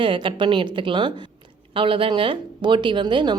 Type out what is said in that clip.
Cut பண்ணி எடுத்துக்கலாம். அவ்வளோதாங்க. போட்டி வந்து நம்ம.